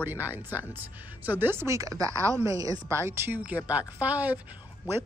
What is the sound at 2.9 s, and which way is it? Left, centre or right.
Speech, right.